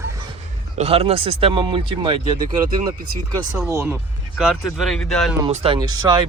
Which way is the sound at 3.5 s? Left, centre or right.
Centre.